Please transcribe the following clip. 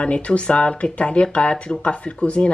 Et tout ça، لقيت تعليقات الوقف في الكوزينة.